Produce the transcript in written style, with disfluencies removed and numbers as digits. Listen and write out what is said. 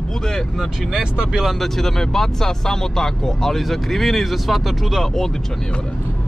Bude, znači, nestabilan da će da me baca samo tako, ali za krivine i za sva ta čuda odličan je, bre.